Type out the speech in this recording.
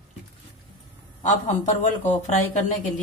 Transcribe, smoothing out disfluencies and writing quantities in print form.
अब हम परवल को फ्राई करने के लिए।